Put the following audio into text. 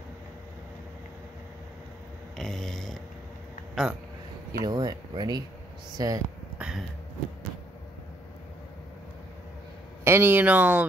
And, oh, you know what? Ready, set. Any and all.